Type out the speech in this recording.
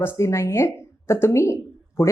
बसली नाहीये, तर तुम्ही.